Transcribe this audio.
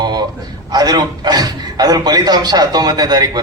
ಅದ್ರ ಫಲಿತಾಂಶ 19ನೇ ತಾರೀಕು.